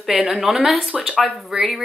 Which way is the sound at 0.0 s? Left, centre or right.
Centre.